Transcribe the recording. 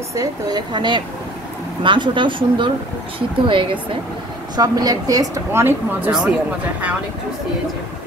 তো এখানে মাংসটাও সুন্দর সিদ্ধ হয়ে গেছে, সব মিলে টেস্ট অনেক মজা, অনেক মজা। হ্যাঁ, অনেক জুসি। এই যে।